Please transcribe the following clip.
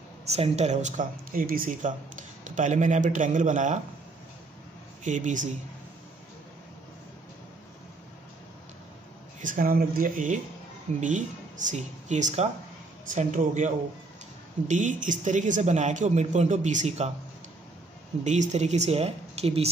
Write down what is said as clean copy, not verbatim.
Centre है उसका ABC का। तो पहले मैंने यहाँ पे ट्रायंगल बनाया ABC, इसका नाम रख दिया ABC, ये इसका सेंटर हो गया O। D इस तरीके से बनाया कि वो मिड पॉइंट हो BC का। D इस तरीके से है कि BC।